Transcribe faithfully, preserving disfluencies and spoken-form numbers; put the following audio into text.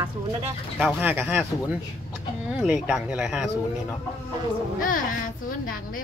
ศูนย์นะเด้อ เก้าห้ากับห้าศูนย์เลขดังที่ไรห้าศูนย์นี่เนาะ เออห้าศูนย์ดังเลย